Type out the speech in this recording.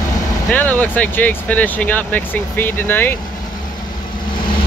And it looks like Jake's finishing up mixing feed tonight.